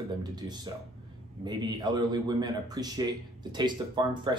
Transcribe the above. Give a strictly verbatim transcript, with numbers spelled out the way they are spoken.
For them to do so. Maybe elderly women appreciate the taste of farm fresh.